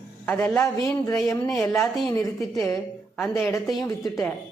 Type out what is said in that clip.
அதெல்லாம் வீண் விரயம்னு எல்லாத்தையும் நிறுத்திட்டு அந்த இடத்தையும் வித்துட்டேன்.